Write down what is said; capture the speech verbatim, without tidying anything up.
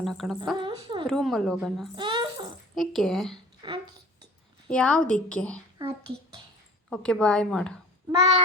ಕಣಪ್ಪ, ರೂಮಲ್ಲಿ ಹೋಗೋಣ. ಏಕೆ? ಯಾವುದಕ್ಕೆ? ಓಕೆ, ಬಾಯ್ ಮಾಡು. ಬಾಯ್.